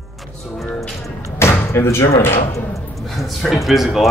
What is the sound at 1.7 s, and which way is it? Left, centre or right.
Speech, left.